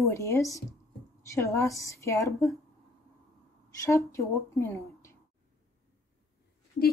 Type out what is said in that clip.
Orez și las să fiarbă 7-8 minute. De